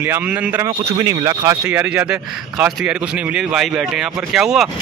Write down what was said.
हमने अंदर हमें कुछ भी नहीं मिला, खास तैयारी ज़्यादा खास तैयारी कुछ नहीं मिली। अभी भाई बैठे हैं यहाँ पर, क्या हुआ?